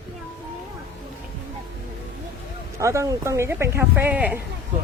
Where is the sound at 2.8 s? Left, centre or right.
Centre.